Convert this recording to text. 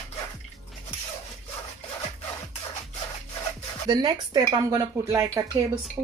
The next step, I'm going to put like a tablespoon.